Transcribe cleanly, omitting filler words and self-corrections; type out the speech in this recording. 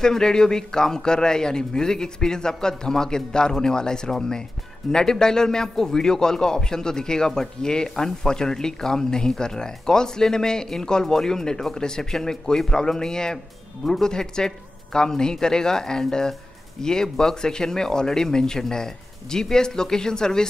FM radio भी काम कर रहा है, यानी म्यूजिक एक्सपीरियंस आपका धमाकेदार होने वाला है इस रोम में। नेटिव डायलर में आपको वीडियो कॉल का ऑप्शन तो दिखेगा, बट ये अनफॉर्चुनेटली काम नहीं कर रहा है। कॉल्स लेने में in call volume, network reception में कोई प्रॉब्लम नहीं है। ब्लूटूथ हेडसेट काम नहीं करेगा एंड ये बग सेक्शन में ऑलरेडी मेंशन्ड है। GPS location service.